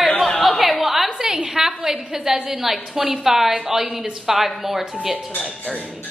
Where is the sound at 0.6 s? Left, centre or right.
Centre.